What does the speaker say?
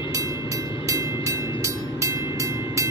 (no speech)